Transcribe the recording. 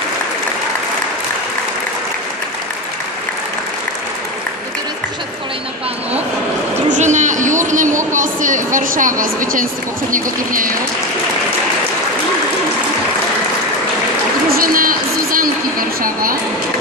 To teraz przyszedł kolej na panów. Drużyna Jurny Młokosy Warszawa, zwycięzcy poprzedniego turnieju. Drużyna Zuzanki Warszawa.